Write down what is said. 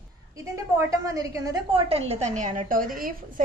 ഇതിന്റെ ബോട്ടം വന്നിരിക്കുന്നത് കോട്ടണിൽ തന്നെയാണ് കേട്ടോ. ഇത് ഈ